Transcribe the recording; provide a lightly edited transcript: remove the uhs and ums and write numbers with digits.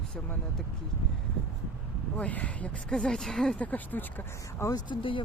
У мене такий, ой, як сказати, така штучка. А ось тут, де я